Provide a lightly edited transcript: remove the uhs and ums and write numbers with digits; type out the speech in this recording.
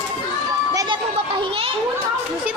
Pwede po ba pahingi?